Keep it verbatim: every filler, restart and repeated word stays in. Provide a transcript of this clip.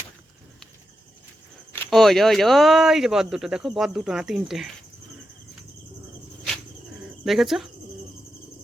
ওই যে ওই যে ওই যে বদ দুটো দেখো, বদ দুটো না তিনটে, দেখেছো?